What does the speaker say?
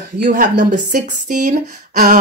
You have number 16.